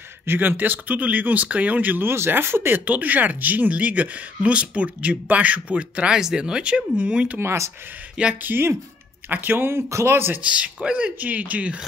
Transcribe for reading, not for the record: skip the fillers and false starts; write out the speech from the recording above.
Gigantesco, tudo liga uns canhão de luz. É a fuder, todo jardim liga luz por debaixo, por trás, de noite é muito massa. E aqui é um closet, coisa de